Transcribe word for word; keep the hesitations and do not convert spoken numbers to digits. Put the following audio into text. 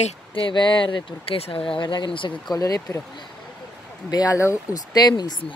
Este verde turquesa, la verdad que no sé qué color es, pero véalo usted mismo.